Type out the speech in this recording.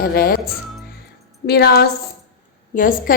Evet. Biraz göz